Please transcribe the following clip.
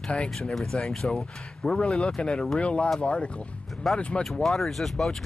Tanks and everything, so we're really looking at a real live article. About as much water as this boat's